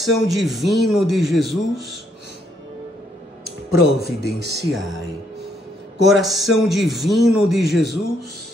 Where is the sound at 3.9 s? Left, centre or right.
Right.